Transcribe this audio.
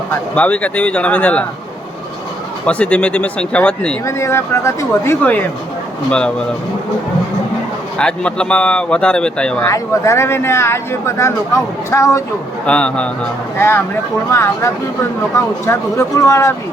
22 કે 23 જણા વિંધેલા. પછી ધીમે ધીમે સંખ્યા વધની. ધીમે ધીમે પ્રગતિ વધી ગઈ એમ. બરાબર બરાબર. આજ મતલબમાં વધારે વેતાય એવા. આજ વધારે ને આજે બધા લોકો ઉત્સાહ જો. હા હા હા એ અમને કુળમાં આવડા બી લોકો ઉત્સાહ, દૂરે કુળવાળા બી.